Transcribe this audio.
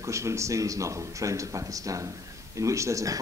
Khushwant Singh's novel, Train to Pakistan, in which there's a